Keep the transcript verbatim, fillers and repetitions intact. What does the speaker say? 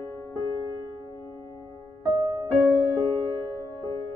(no speech)